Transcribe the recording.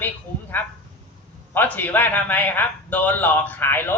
ไม่คุ้มครับ เพราะถือว่าทำไมครับ โดนหลอกขายรถ